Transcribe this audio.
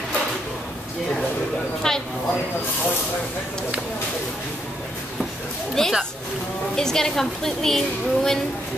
Hi. This is gonna completely ruin.